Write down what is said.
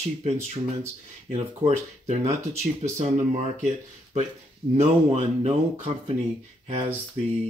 Cheap instruments, and of course they're not the cheapest on the market, but no company has the